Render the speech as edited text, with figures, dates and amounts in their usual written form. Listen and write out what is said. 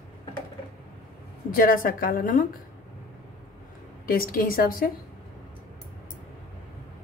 जरा सा काला नमक टेस्ट के हिसाब से।